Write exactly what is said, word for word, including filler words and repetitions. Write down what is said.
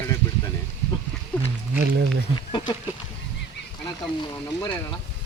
ಬಿಡ್ತಾನೆ. ಇರಲಿ ಇರಲಿ. ಅಣ್ಣ, ತಮ್ಮ ನಂಬರ್ ಏನಣ್ಣ?